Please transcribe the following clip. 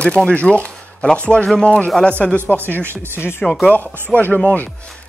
Dépend des jours. Alors soit je le mange à la salle de sport si j'y suis encore, soit je le mange.